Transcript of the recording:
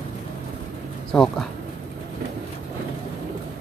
Sok ah.